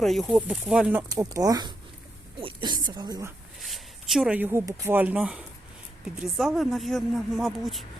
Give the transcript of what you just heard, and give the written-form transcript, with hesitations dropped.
Його буквально, опа, ой, завалила. Вчора його буквально підрізали, навірно, мабуть.